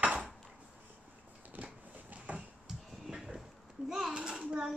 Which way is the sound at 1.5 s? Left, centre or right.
Right.